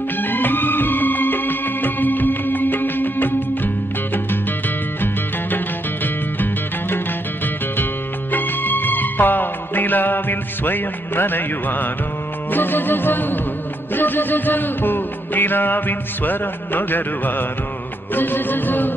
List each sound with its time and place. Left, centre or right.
0.2 s music: left
8.3 s music: left